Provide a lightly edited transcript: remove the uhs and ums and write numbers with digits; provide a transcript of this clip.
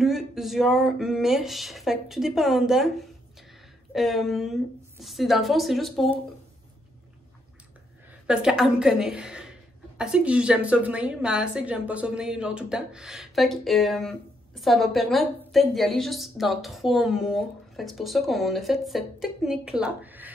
Plusieurs mèches. Fait que tout dépendant. C'est dans le fond, c'est juste pour, parce qu'elle me connaît. Elle sait que j'aime ça venir, mais elle sait que j'aime pas ça venir genre tout le temps. Fait que ça va permettre peut-être d'y aller juste dans 3 mois. Fait que c'est pour ça qu'on a fait cette technique-là.